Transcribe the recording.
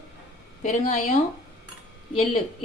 பெருங்காயம், எள்ளு.